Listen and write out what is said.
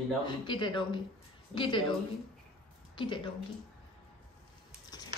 Get that doggy. Get that doggy. Get that doggy.